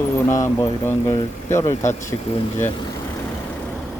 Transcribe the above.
나 뭐 이런 걸 뼈를 다치고 이제.